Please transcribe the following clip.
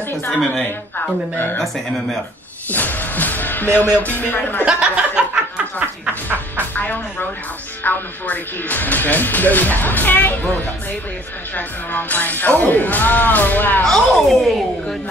That's MMA. MMA. I say MMF. Male, male, female. I own a roadhouse out in the Florida Keys. Okay. Roadhouse. Okay. Roadhouse. Lately, it's been attracting the wrong clientele. Oh. Oh, wow. Oh. Good.